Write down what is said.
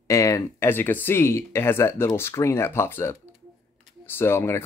And as you can see, it has that little screen that pops up. So I'm going to